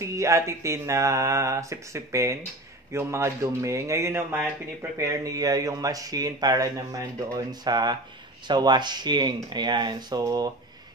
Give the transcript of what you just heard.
Si Ate Tin na sipsipin yung mga dumi. Ngayon naman, piniprepare niya yung machine para naman doon sa washing. Ayan. So,